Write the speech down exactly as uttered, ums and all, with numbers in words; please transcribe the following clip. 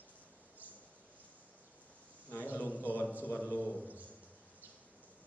นายอลงกรณ์สุวรรณโล